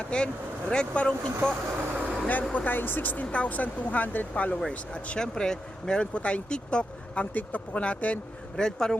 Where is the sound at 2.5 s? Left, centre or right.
Left.